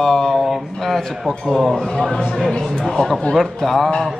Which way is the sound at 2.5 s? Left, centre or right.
Centre.